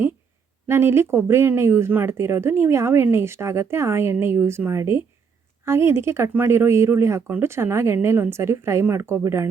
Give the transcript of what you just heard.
ನಾನಿಲ್ಲಿ ಕೊಬ್ಬರಿ ಎಣ್ಣೆ ಯೂಸ್ ಮಾಡ್ತಿರೋದು, ನೀವು ಯಾವ ಎಣ್ಣೆ ಇಷ್ಟ ಆಗುತ್ತೆ ಆ ಎಣ್ಣೆ ಯೂಸ್ ಮಾಡಿ. ಹಾಗೆ ಇದಕ್ಕೆ ಕಟ್ ಮಾಡಿರೋ ಈರುಳ್ಳಿ ಹಾಕ್ಕೊಂಡು ಚೆನ್ನಾಗಿ ಎಣ್ಣೆಲಿ ಒಂದ್ಸರಿ ಫ್ರೈ ಮಾಡ್ಕೊಬಿಡೋಣ.